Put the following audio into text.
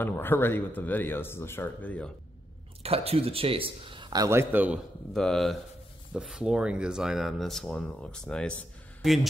We're already with the video. This is a short video. Cut to the chase. I like the flooring design on this one. It looks nice. If you